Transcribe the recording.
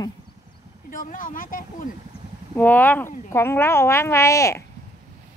พี่โดมเราเอามาแต่พุ่น บ่ ของเราเอาวางไว้